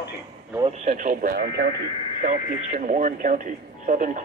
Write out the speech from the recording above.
North Central Brown County, southeastern Warren County, southern.